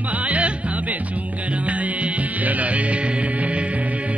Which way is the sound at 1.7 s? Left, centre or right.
Right.